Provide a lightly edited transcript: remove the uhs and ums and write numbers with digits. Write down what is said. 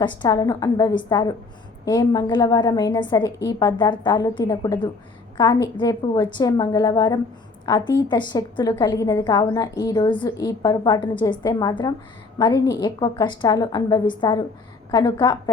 కష్టాలను అనుభవిస్తారు. ఏ మంగళవారం అయినా సరే ఈ పదార్థాలు తినకూడదు. కానీ రేపు వచ్చే మంగళవారం అతీత శక్తులు కలిగినది కావున ఈరోజు ఈ పొరపాటును చేస్తే మాత్రం మరిన్ని ఎక్కువ కష్టాలు అనుభవిస్తారు. కనుక.